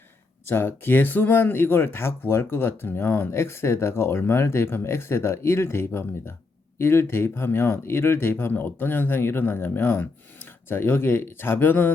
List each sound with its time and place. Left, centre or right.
0.4 s speech: left